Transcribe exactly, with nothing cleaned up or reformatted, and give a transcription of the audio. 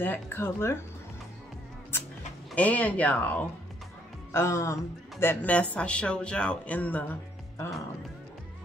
That color. And y'all, um, that mess I showed y'all in the um,